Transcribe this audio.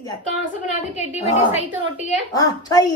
कहाँ से बना दी टेढ़ी मेढ़ी? सही तो रोटी है। हाँ सही।